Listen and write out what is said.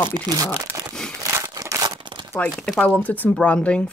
Can't be too mad. Like, if I wanted some branding